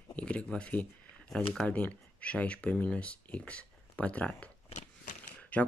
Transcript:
Y va fi radical din 16 minus x pătrat. Și